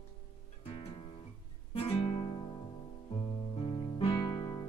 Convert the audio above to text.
(no speech)